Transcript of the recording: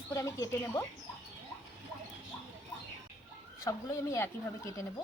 করে আমি কেটে নেব। সবগুলোই আমি একইভাবে কেটে নেব।